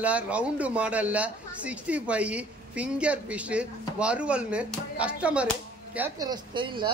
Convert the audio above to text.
Round மாடலில் 65 finger fish வறுவல்னு customer கேட்குற ஸ்டைலில்.